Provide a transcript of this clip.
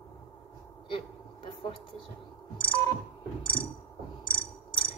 Per forza.